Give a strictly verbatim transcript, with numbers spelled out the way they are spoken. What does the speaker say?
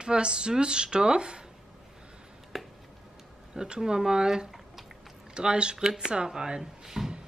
Etwas Süßstoff. Da tun wir mal drei Spritzer rein.